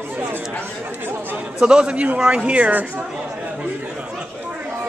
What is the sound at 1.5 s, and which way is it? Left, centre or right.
A man's voice, centre.